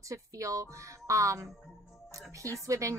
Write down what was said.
To feel peace within.